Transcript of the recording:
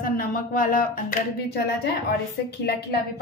नमक वाला अंदर भी चला जाए और इससे खिला खिला भी।